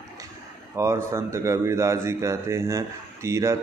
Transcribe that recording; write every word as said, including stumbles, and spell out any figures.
और संत कबीरदास जी कहते हैं, तीरथ।